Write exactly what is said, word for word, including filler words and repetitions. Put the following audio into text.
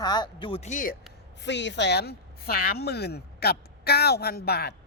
ค้าอยู่ที่ สี่แสนสามหมื่นกับ เก้าพัน บาท